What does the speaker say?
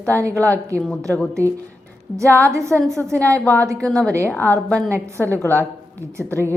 ഖലിസ്ഥാനികളാക്കി മുദ്രകുത്തി. ജാതി സെൻസസിനായി വാദിക്കുന്നവരെ അർബൻ നക്സലുകളാക്കി ചിത്രീകരിച്ചു.